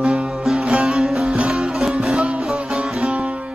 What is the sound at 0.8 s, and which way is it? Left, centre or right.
Music, centre.